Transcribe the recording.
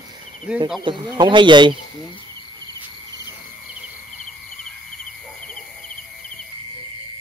Liên tục. Không thấy gì.